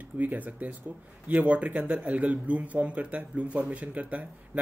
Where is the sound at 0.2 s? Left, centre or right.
Right.